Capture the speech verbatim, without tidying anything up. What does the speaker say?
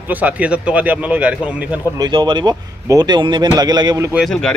ষাঠি হাজাৰ টকা দি আপোনালোকে গাড়ীখন অমনি ভেনখন লৈ যাব পাৰিব। বহুতে অমনি ভেন লাগে লাগে বুলি কৈ আছিল গাড়ী।